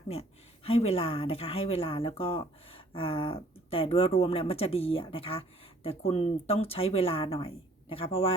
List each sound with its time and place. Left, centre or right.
0.1 s a woman's voice: left